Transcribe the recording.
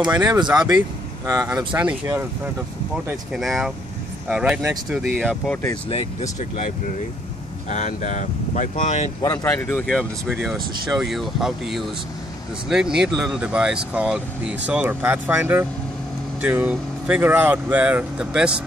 My name is Abhi, and I'm standing here in front of the Portage Canal, right next to the Portage Lake District Library. And my point, what I'm trying to do here with this video is to show you how to use this neat little device called the Solar Pathfinder to figure out where the best